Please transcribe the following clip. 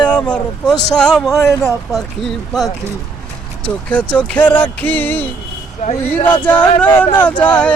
আমার পোষা ময়না পাখি পাখি চোখে চোখে রাখি, উইরা জানো না যায়।